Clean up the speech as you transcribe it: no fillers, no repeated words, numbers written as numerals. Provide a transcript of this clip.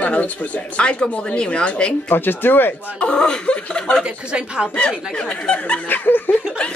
I've got more than you now, I think. Oh, just do it. Oh, I did, because I'm palpitating. I can't do it for a minute.